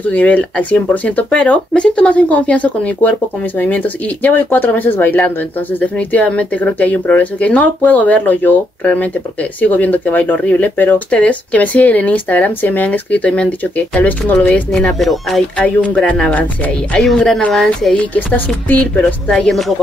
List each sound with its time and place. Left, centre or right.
0.0 s speech: left
11.1 s speech: left
15.0 s speech: centre
15.5 s speech: left
19.3 s speech: centre